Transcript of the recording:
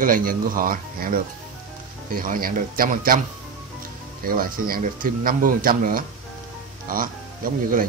Cái lợi nhuận của họ nhận được thì họ nhận được 100%, thì các bạn sẽ nhận được thêm 50% nữa. Đó, giống như cái lợi.